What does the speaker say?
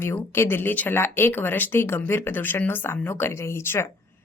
કે દિલ્હી છેલ્લા એક વર્ષથી ગંભીર પ્રદૂષણનો સામનો કરી રહી છે.